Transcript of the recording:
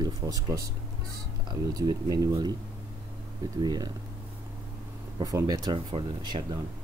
Force close. I will do it manually. It will perform better for the shutdown.